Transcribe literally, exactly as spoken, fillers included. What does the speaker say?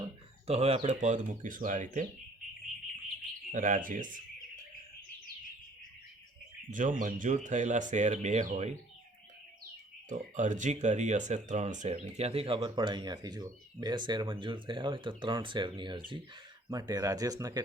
તો હવે આપણે પદ મૂકીશું આ રીતે. રાજેશ, જો મંજૂર થયેલા શેર બે હોય તો અરજી કરી હશે ત્રણ શેરની. ક્યાંથી ખબર પડે? અહીંયાથી જુઓ, બે શેર મંજૂર થયા હોય તો ત્રણ શેરની અરજી, માટે રાજેશના.